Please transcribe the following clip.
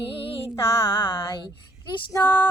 Nitai Krishna.